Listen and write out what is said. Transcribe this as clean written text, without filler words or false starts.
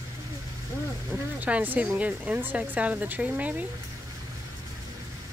Trying to see if we can get insects out of the tree, maybe?